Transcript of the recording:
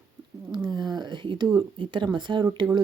ಇದು ಈ ಥರ ಮಸಾಲೆ ರೊಟ್ಟಿಗಳು.